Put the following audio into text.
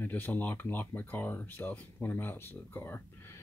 I just unlock and lock my car and stuff when I'm out of the car.